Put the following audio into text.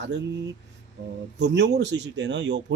다른 범용으로 쓰실 때는 요.